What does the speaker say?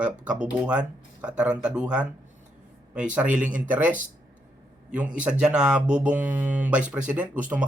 Kabubuhan, katarantaduhan, may sariling interest. Yung isa dyan na bobong vice president, gusto.